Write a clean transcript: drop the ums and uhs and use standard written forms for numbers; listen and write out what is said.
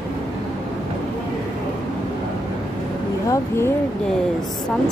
We have here the